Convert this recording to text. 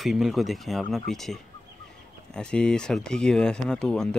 Female को देखें आप ना पीछे, ऐसे सर्दी की वजह से ना तो अंदर।